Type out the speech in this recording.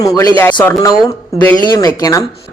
മുകളിലായി സ്വർണവും വെള്ളിയും വെക്കണം.